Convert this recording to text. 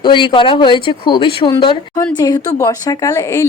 তৈরি করা হয়েছে, খুবই সুন্দর। এখন যেহেতু বর্ষাকালে এই